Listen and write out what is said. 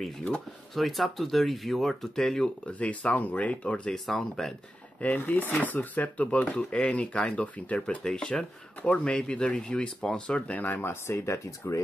Review. So it's up to the reviewer to tell you they sound great or they sound bad. And this is susceptible to any kind of interpretation, or maybe the review is sponsored, then I must say that it's great.